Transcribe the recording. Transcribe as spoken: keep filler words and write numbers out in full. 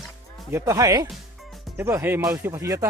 येतं आहे. हे बघ, हे मावशीपाशी येतं.